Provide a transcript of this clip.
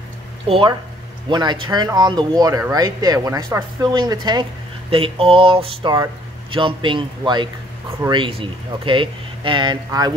Or when I turn on the water right there, when I start filling the tank, they all start jumping like crazy, okay? And I